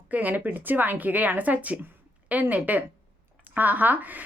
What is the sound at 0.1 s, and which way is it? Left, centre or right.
A woman's voice, right.